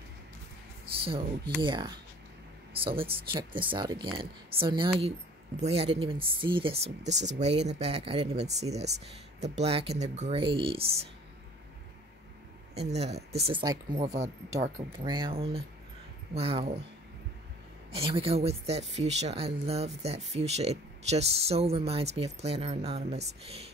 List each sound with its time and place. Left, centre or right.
0.9 s speech: right
12.7 s speech: right
17.9 s speech: right